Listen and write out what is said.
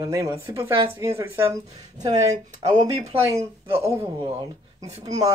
The name of Superfast Games 37. Today, I will be playing the Overworld in Super Mario.